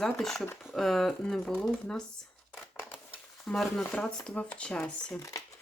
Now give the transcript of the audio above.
Щоб не було в нас марнотратства в часі.